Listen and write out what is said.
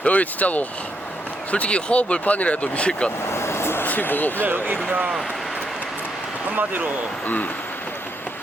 여기 진짜 뭐 솔직히 허벌판이라 해도 미칠까. 솔직히 뭐가 없어. 그냥 여기 그냥 한마디로.